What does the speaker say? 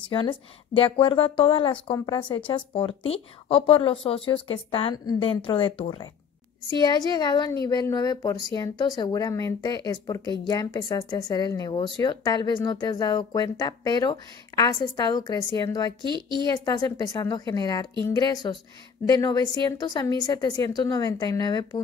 De acuerdo a todas las compras hechas por ti o por los socios que están dentro de tu red. Si has llegado al nivel 9%, seguramente es porque ya empezaste a hacer el negocio. Tal vez no te has dado cuenta, pero has estado creciendo aquí y estás empezando a generar ingresos. De 900 a 1799.